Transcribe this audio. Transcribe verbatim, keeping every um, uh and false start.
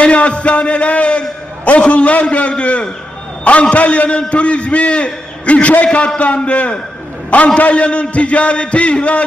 Yeni hastaneler, okullar gördü. Antalya'nın turizmi üçe katlandı. Antalya'nın ticareti ihracat.